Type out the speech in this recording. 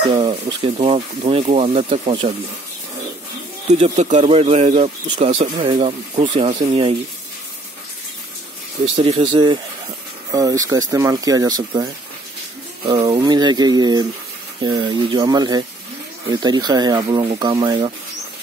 उसके धुएं को अंदर तक पहुंचा दिया। तो जब तक कार्बाइड रहेगा उसका असर रहेगा, घूस यहाँ से नहीं आएगी। तो इस तरीके से इसका इस्तेमाल किया जा सकता है। उम्मीद है कि ये जो अमल है, ये तरीक़ा है, आप लोगों को काम आएगा।